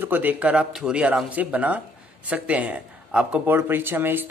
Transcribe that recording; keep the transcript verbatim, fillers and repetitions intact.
को देखकर आप थ्योरी आराम से बना सकते हैं। आपको बोर्ड परीक्षा में इस।